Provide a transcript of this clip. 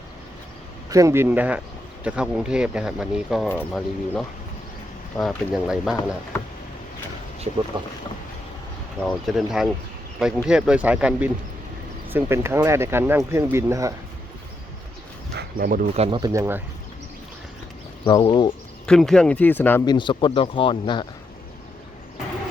เครื่องบินนะฮะจะเข้ากรุงเทพนะฮะวันนี้ก็มารีวิวเนาะ ว่าเป็นอย่างไรบ้างนะฮะ เช็ครถก่อน เราจะเดินทางไปกรุงเทพโดยสายการบิน ซึ่งเป็นครั้งแรกในการนั่งเครื่องบินนะฮะ เรามาดูกันว่าเป็นยังไง เราขึ้นเครื่องที่สนามบินสกลนครนะฮะ